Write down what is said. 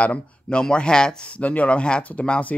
Them. No more hats. No, you know them hats with the mouse